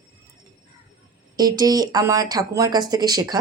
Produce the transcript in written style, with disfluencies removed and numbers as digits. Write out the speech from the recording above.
এটি আমার ঠাকুমার কাছ থেকে শেখা।